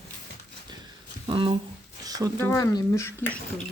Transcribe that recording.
А ну, що тут? Давай мне мешки, что ли.